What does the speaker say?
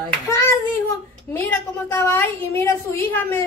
Ah, dijo, mira cómo estaba ahí y mira su hija, me